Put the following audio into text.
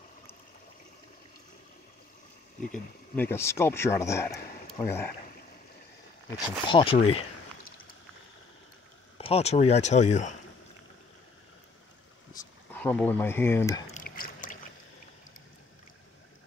You could make a sculpture out of that. Look at that. Make some pottery. Pottery, I tell you. Just crumble in my hand.